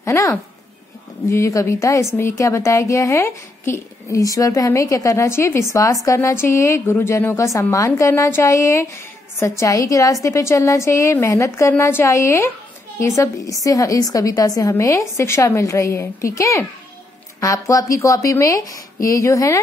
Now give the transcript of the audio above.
है ना। ये कविता, इसमें ये क्या बताया गया है कि ईश्वर पे हमें क्या करना चाहिए? विश्वास करना चाहिए, गुरुजनों का सम्मान करना चाहिए, सच्चाई के रास्ते पे चलना चाहिए, मेहनत करना चाहिए। ये सब इससे, इस कविता से हमें शिक्षा मिल रही है, ठीक है। आपको आपकी कॉपी में ये जो है ना।